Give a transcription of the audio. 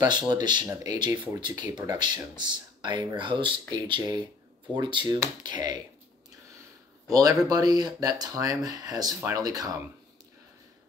Special edition of AJ42K Productions. I am your host, AJ42K. Well, everybody, that time has finally come.